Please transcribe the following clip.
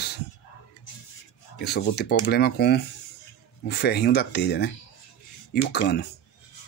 Eu só vou ter problema com o ferrinho da telha, né? E o cano.